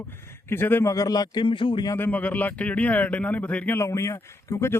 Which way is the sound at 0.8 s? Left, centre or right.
Left.